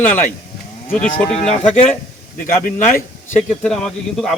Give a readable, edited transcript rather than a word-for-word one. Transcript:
না নাই, যদি সঠিক না থাকে যে গাভীর নাই, সেক্ষেত্রে আমাকে কিন্তু।